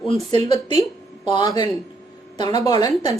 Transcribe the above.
உன் செல்வத்தின் பாகன். தனபாலன் தன்